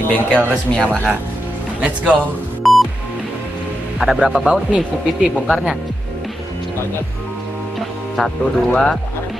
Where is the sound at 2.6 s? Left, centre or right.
Centre.